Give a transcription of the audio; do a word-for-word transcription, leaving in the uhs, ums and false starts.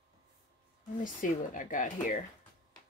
Let me see what I got here.